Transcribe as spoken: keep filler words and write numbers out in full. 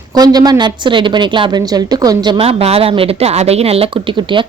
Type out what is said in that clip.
கொஞ்சமாக nuts ready பண்ணிக்கலாம் அப்படின்னு சொல்லிட்டு கொஞ்சமாக பாதாம் எடுத்து அதையும் நல்லா குட்டி குட்டியாக.